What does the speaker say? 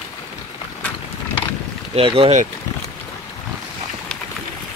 Yeah, go ahead.